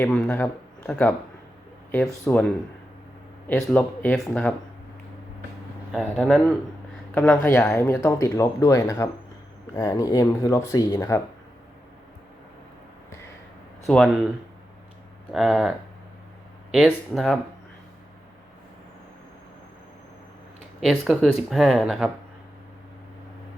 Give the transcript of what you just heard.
M นะครับเท่ากับ F ส่วน S ลบ F นะครับ ดังนั้นกำลังขยายมันจะต้องติดลบด้วยนะครับ นี่ M คือลบ4นะครับ ส่วน S นะครับ S ก็คือ 15 นะครับ